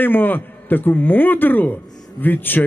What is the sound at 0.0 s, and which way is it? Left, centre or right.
Speech, left.